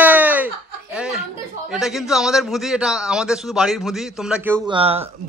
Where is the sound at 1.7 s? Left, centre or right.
Centre.